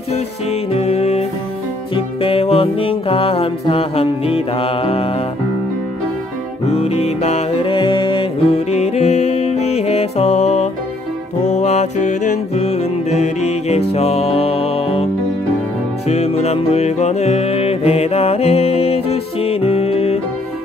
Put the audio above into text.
주시는 집배원님 감사합니다. 우리 마을에 우리를 위해서 도와주는 분들이 계셔. 주문한 물건을 배달해 주시는.